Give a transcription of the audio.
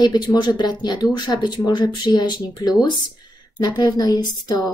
Być może bratnia dusza, być może przyjaźń plus. Na pewno jest to